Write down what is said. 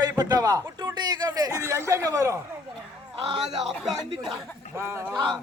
பட்டவா? விட்டு விட்டு அப்படியே. இது எங்கெங்க வரும்? அது அப்ப வந்துட்டான்.